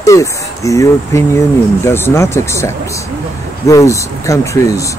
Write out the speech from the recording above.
If the European Union does not accept those countries.